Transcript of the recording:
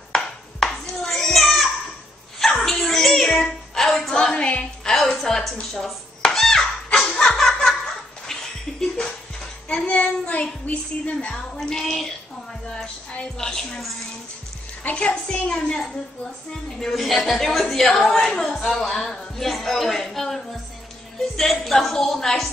Zoolander. Zoolander. I always tell that to Michelle. And then, like, we see them out one night. Oh my gosh, I lost my mind. I kept saying I met Luke Wilson. And it was the other one. Owen Wilson. Oh wow. Yeah, Owen. Owen Wilson. He said the whole night.